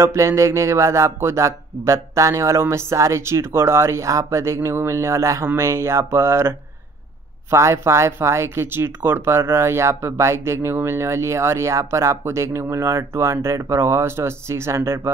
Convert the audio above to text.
Aeroplane देखने के बाद आपको बताने वाला हूँ मैं सारे चीट कोड। और यहाँ पर देखने को मिलने वाला है हमें यहाँ पर 555 के चीट कोड पर यहाँ पर बाइक देखने को मिलने वाली है। और यहाँ पर आपको देखने को मिलने वाला है 200 पर हॉर्स और 600 पर।